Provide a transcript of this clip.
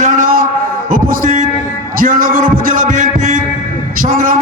রানা উপস্থিত জিয়ানগর উপজেলা বিএনপির সংগ্রামী।